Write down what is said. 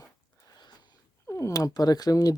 Перекривні.